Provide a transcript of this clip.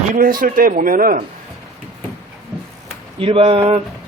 2로 했을 때 보면은 일반